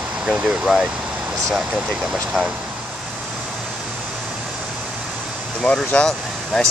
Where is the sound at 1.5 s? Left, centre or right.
Centre.